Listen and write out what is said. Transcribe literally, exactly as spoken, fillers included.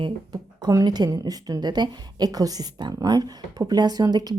Bu komünitenin üstünde de ekosistem var. Popülasyondaki